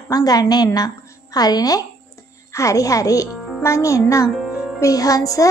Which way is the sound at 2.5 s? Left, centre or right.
Left.